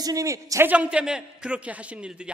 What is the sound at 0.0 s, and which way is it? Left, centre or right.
Speech, right.